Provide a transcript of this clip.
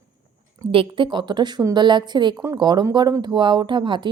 দেখতে কতটা সুন্দর লাগছে দেখুন, গরম গরম ধোয়া ওঠা ভাতের।